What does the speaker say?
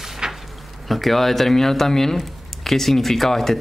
Nos quedaba determinar también qué significaba este